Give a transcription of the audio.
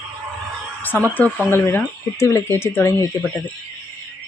சமத்துவ பொங்கல் விழா குத்துவிளக்கேற்றி தொடங்கி வைக்கப்பட்டது.